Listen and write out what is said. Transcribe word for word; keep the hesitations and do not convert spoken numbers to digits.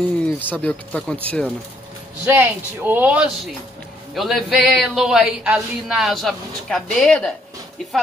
Saber o que está acontecendo. Gente, hoje eu levei a Elo aí, ali na Jabuticabeira e falei.